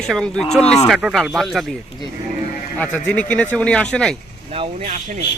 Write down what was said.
এবং 2, 40টা টোটাল বাচ্চা দিয়ে। জি। আচ্ছা, যিনি কিনেছে উনি আসে নাই? না, উনি আসেনি।